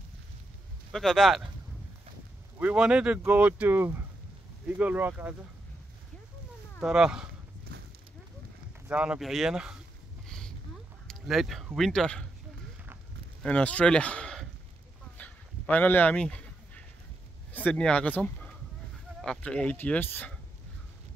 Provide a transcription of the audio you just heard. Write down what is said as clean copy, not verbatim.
Look at that. We wanted to go to Eagle Rock आज, तर जान भ्याइएन। Late winter in Australia. Finally हामी Sydney आएको छौँ after 8 years.